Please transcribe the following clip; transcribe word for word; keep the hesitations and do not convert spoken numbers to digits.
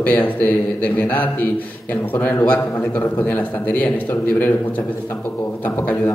De, de Grenat y, y a lo mejor no era el lugar que más le correspondía en la estantería. En estos libreros muchas veces tampoco, tampoco ayudan.